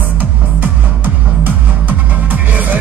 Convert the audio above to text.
(no speech)